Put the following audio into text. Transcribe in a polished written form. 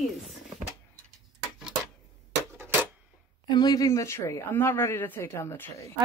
I'm leaving the tree. I'm not ready to take down the tree.